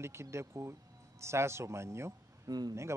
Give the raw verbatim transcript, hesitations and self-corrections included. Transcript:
Ndikidde ku saasoma nnyo, Mm. naye nga.